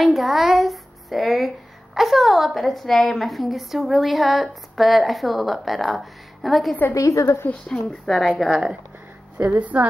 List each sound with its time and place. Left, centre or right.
0.0 s a woman's voice: centre
6.9 s a woman's voice: left
7.6 s a woman's voice: centre
8.4 s speech: centre
9.6 s a woman's voice: right